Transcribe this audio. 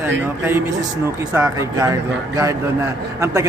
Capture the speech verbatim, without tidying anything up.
Ano, kay Missus Snooky sa kay Gardo, Gardo na ang tagal.